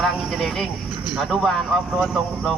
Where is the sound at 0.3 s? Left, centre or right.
Centre.